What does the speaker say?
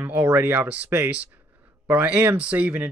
I'm already out of space, but I am saving it.